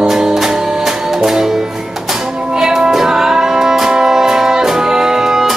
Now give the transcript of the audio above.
If